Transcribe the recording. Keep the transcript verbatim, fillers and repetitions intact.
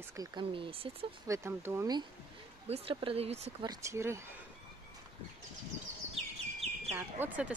Несколько месяцев в этом доме быстро продаются квартиры. Так, вот с этой